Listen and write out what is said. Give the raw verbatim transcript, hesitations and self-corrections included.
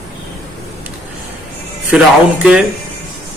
ফিরাউনকে।